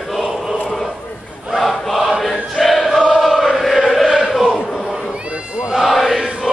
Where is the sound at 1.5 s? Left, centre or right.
Centre.